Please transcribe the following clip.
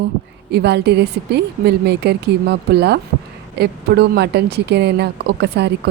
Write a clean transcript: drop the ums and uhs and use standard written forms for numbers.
ఇవాల్టి recipe meal maker keema pulao. ఎప్పుడు mutton chicken అయినా ఒకసారి.